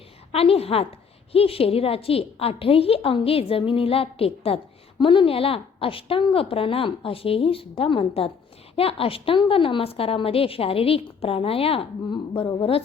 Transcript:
आणि हात ही शरीराची आठही अंगे जमिनीला टेकतात, म्हणून याला अष्टांग प्रणाम असेही सुद्धा म्हणतात. या अष्टांग नमस्कारामध्ये शारीरिक प्राणायाम बरोबरच.